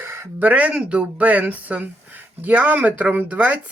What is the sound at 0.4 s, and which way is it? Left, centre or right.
Speech, right.